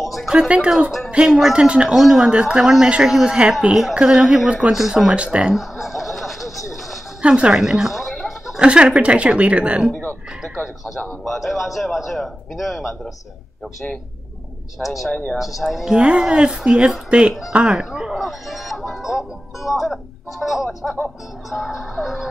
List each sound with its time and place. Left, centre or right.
0.0 s a sound: centre
0.3 s a woman's voice: centre
5.1 s a woman's voice: centre
5.5 s a sound: centre
7.2 s a woman's voice: centre
8.5 s a woman's voice: centre
10.4 s a woman's voice: centre
14.8 s a woman's voice: centre; by 17.3 s right
17.5 s speech: centre